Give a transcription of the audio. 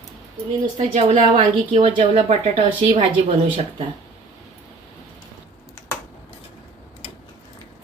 तुम्ही नुसतं जवला वांगी किंवा जवला बटाटा अशीही भाजी बनवू शकता.